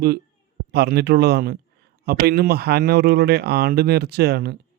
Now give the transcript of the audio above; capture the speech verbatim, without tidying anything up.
പറഞ്ഞിട്ടുള്ളതാണ്. അപ്പോൾ ഇന്ന് മഹാനവറുകളുടെ ആണ്ട് നേർച്ചയാണ്.